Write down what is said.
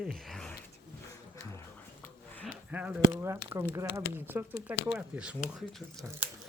Ale łapką grabi, co ty tak łapiesz, muchy czy co?